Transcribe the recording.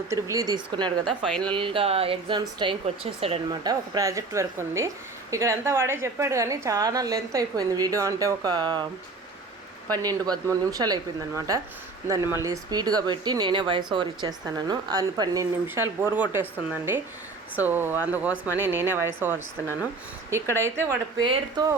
Triple తీసుకున్నాడు కదా, ఫైనల్గా ఎగ్జామ్స్ టైంకి వచ్చేసాడనమాట. ఒక ప్రాజెక్ట్ వర్క్ ఉంది ఇక్కడ. అంతా వాడే చెప్పాడు కానీ చాలా లెంత్ అయిపోయింది వీడియో, అంటే ఒక 12-13 నిమిషాలు అయిపోయింది అనమాట. దాన్ని మళ్ళీ స్పీడ్గా పెట్టి నేనే వాయిస్ ఓవర్ ఇచ్చేస్తాను. అది 12 నిమిషాలు బోర్ కొట్టేస్తుందండి. సో అందుకోసమని నేనే వాయిస్ ఓవర్ ఇస్తున్నాను. ఇక్కడైతే వాడి పేరుతో.